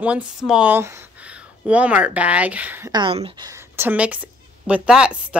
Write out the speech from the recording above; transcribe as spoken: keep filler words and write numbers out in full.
One small Walmart bag um, to mix with that stuff.